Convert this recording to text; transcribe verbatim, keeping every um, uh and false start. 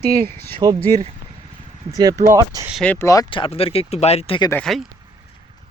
একটি সবজির যে প্লট, সেই প্লট আপনাদেরকে একটু বাইরে থেকে দেখাই।